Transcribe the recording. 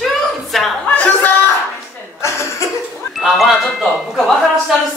シュンさん。あ、まあちょっと僕は分からしたるっす。